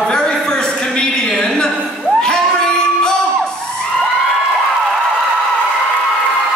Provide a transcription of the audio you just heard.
Very first comedian, Henry Oakes.